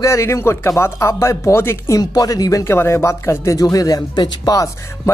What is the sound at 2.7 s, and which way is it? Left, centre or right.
Speech, left.